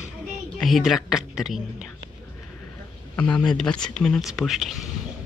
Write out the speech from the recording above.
Hydra Katrin. A máme 20 minut zpoždění.